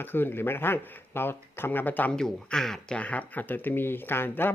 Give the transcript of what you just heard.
ขึ้น หรือแม้กระทั่งเราทำงานประจำอยู่อาจจะครับอาจจะมีการได้รับ